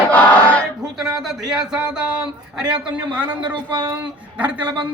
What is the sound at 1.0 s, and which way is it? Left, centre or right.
Speech, centre.